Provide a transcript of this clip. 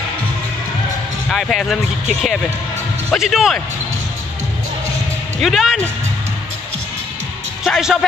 All right, pass. Let me get Kevin. What you doing? You done? Try to show.